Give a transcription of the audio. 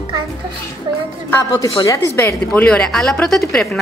Από τη φωλιά της Μπέρντι, πολύ ωραία. Αλλά πρώτα τι πρέπει να